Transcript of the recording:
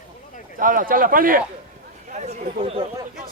잘라, 잘라, 빨리.